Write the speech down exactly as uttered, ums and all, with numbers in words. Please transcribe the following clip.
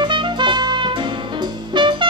(no speech)